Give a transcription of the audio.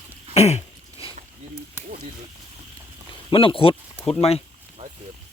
ดินโอ้ดิน มันต้องขุด ขุดไหม หลายเติบ